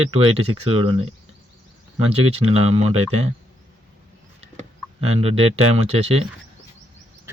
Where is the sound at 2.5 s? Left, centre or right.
Right.